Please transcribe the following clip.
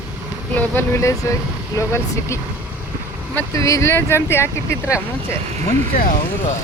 Global village, global city. ಮತ್ತು village ಅಂತ ಯಾಕೆ ಇಟ್ಟಿದ್ರ ಮುಂಚೆ? ಮುಂಚೆ ಅವರು.